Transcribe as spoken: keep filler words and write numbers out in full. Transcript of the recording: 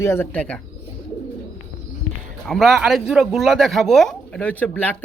দুই হাজার টাকা। আমরা আরেক জোড়া গুল্লা দেখাবো, এটা হচ্ছে ব্ল্যাক।